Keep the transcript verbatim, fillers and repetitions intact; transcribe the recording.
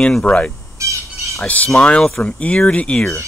And bright. I smile from ear to ear.